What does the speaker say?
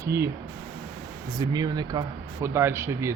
Ті зимівника подальше від.